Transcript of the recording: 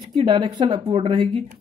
इसकी direction upward रहेगी।